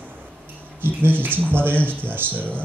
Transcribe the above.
Gitmek için paraya ihtiyaçları var.